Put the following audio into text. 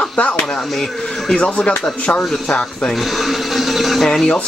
that one at me. He's also got that charge attack thing. And he also